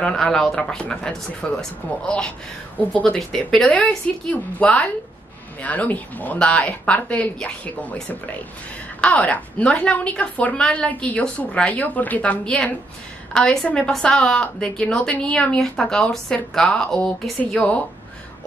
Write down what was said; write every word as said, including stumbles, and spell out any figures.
A la otra página. Entonces fue eso, es como oh, un poco triste. Pero debo decir que igual me da lo mismo, onda, es parte del viaje, como dicen por ahí. Ahora, no es la única forma en la que yo subrayo, porque también a veces me pasaba de que no tenía mi destacador cerca o qué sé yo.